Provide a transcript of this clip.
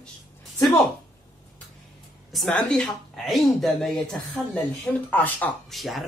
C'est bon. اسمع مليحة، عندما يتخلل الحمض HA واش يعرف؟